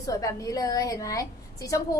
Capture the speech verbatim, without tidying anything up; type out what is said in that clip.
สวยๆแบบนี้เลยเห็นไหมสีชมพู